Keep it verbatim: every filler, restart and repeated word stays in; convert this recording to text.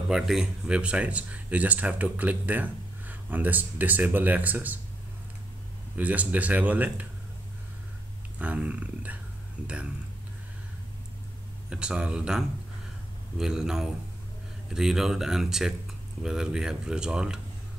Party websites. You just have to click there on this disable access. You just disable it and then it's all done. We'll now reload and check whether we have resolved.